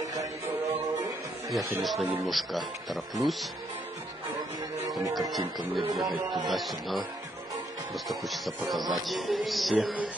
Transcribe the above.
Я, конечно, немножко тороплюсь, потому картинка у меня бегает туда-сюда. Просто хочется показать всех.